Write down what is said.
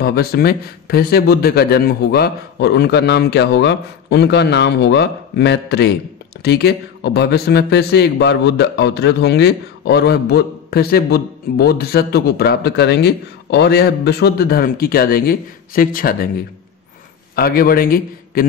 भविष्य में फिर से बुद्ध का जन्म होगा और उनका नाम क्या होगा? उनका नाम होगा मैत्रेय। ठीक है, और भविष्य में फिर से एक बार बुद्ध अवतरित होंगे और वह फिर से बोधिसत्व को प्राप्त करेंगे और यह विशुद्ध धर्म की क्या देंगे? शिक्षा देंगे। आगे बढ़ेंगे कि।